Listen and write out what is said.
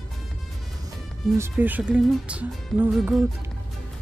Не успеешь оглянуться, Новый год.